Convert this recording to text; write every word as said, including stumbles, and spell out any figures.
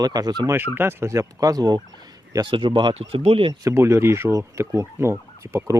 Але кажу, зимою, щоб неслась, я показував, я саджу багато цибулі, цибулю ріжу таку, ну, типу.